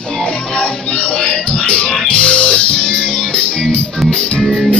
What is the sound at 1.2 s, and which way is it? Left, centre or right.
Music, left.